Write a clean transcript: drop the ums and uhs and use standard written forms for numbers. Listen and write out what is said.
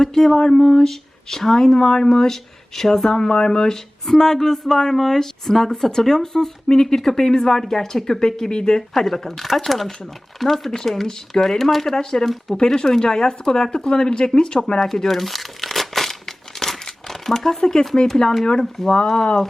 Ötle varmış, Shine varmış, Shazam varmış, Snuggles varmış. Snuggles hatırlıyor musunuz? Minik bir köpeğimiz vardı. Gerçek köpek gibiydi. Hadi bakalım açalım şunu. Nasıl bir şeymiş? Görelim arkadaşlarım. Bu peluş oyuncağı yastık olarak da kullanabilecek miyiz? Çok merak ediyorum. Makasla kesmeyi planlıyorum. Wow.